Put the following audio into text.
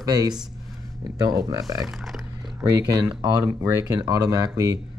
Face. Don't open that bag. Where it can automatically